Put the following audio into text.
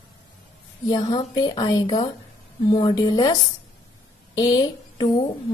यहाँ पे आएगा मॉड्यूलस a2।